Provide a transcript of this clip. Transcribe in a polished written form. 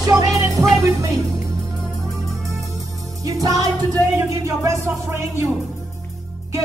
Your hand and pray with me. You tithe today, you give your best offering, you.